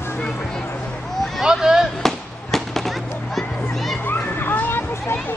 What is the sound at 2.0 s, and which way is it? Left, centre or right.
Fireworks, centre.